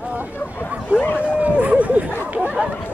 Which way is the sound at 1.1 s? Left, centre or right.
Right.